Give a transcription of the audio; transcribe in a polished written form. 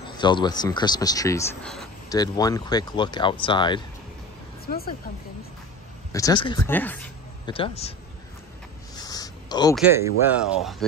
Filled with some Christmas trees. Did one quick look outside. It smells like pumpkins. It does, yeah, it does. Okay, well,